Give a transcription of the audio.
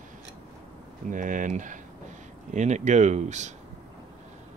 And then in it goes.